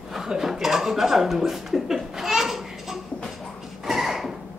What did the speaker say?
Okay, I forgot how to do it.